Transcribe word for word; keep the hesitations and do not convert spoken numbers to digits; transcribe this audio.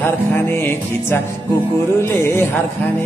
हार खाने खिचा कुकुरले हार खाने।